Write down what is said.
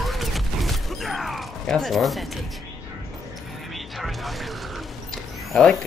Got someone. I like